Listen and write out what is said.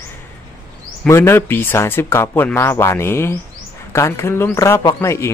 မိူဝ်ႈၼႂ်းပီ 2019 ပူၼ်ႉမႃးဝႃႈၼႆ။ ၵၢၼ်ၶိုၼ်းလုမ်းတြႃးပွၵ်ႈၼႆႉ ဢိင်